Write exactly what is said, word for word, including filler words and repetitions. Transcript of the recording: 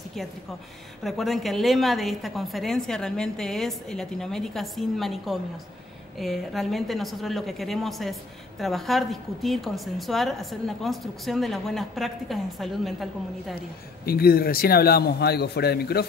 Psiquiátrico. Recuerden que el lema de esta conferencia realmente es Latinoamérica sin manicomios. Eh, realmente nosotros lo que queremos es trabajar, discutir, consensuar, hacer una construcción de las buenas prácticas en salud mental comunitaria. Ingrid, recién hablábamos algo fuera de micrófono.